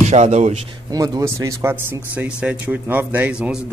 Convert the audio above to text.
Fechada hoje. 1, 2, 3, 4, 5, 6, 7, 8, 9, 10, 11,